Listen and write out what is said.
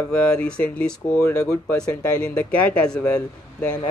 recently scored a good percentile in the CAT as well. Then